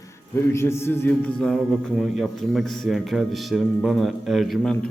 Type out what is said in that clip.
Ve ücretsiz yıldızname bakımı yaptırmak isteyen kardeşlerim bana Ercüment.